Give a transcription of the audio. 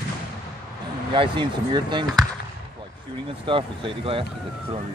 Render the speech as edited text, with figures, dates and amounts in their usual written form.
Yeah, I seen some ear things for like shooting and stuff with safety glasses that you put over your